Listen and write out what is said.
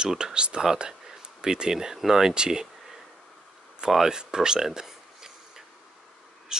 Should start within 95%.